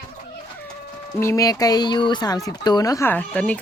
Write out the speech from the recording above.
มีแม่ไก่อยู่30ตัวเนาะค่ะ ตอนนี้